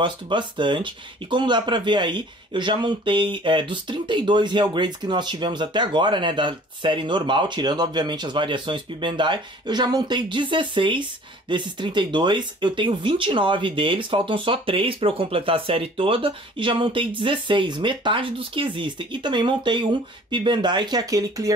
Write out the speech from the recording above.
Gosto bastante. E como dá pra ver aí, eu já montei dos 32 Real Grades que nós tivemos até agora, né, da série normal, tirando obviamente as variações P-Bandai, eu já montei 16 desses 32, eu tenho 29 deles, faltam só 3 para eu completar a série toda, e já montei 16, metade dos que existem. E também montei um P-Bandai, que é aquele Clear.